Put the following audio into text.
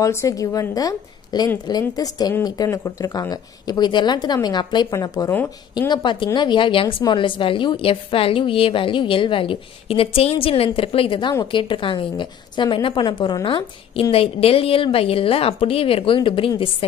Also given the length is 10 மீட்டர்னு கொடுத்துருக்காங்க. இப்போ இது எல்லாத்தையும் நம்ம இங்கே அப்ளை பண்ண போகிறோம். இங்கே பார்த்தீங்கன்னா we have Young's modulus value, F value, A value, L value. இந்த change in length இருக்குல்ல, இதை தான் அவங்க கேட்டிருக்காங்க இங்கே. ஸோ நம்ம என்ன பண்ண போகிறோம்னா இந்த del L by எல்ல அப்படியே we are going to bring this.